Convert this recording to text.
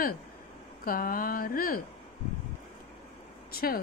Car. छ।